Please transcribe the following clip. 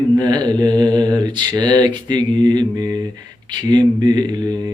Neler çektiğimi kim bilir.